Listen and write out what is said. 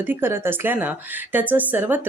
करत असल्यानं त्याचं सर्वत्र.